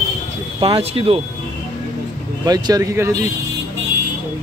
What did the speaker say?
5 की 2. भाई, चरखी कशी ती?